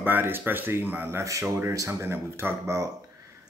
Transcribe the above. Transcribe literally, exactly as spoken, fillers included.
Body, especially my left shoulder, something that we've talked about.